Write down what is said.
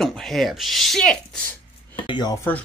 Don't have shit. Y'all, first.